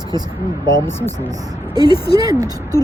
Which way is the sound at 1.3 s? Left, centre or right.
Centre.